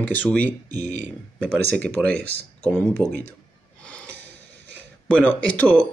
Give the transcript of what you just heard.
Que subí y me parece que por ahí es, como muy poquito. Bueno, esto.